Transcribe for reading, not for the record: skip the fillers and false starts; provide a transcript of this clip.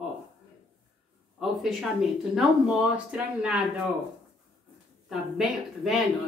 Ó. Ó o fechamento. Não mostra nada, ó. Tá bem, tá vendo?